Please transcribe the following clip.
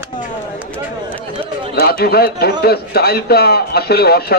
রাজু ভাই দুধের স্টাইলটা আসলে অসাধারণ।